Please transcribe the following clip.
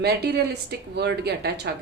Materialistic ವರ್ಲ್ಡ್ಗೆ attach.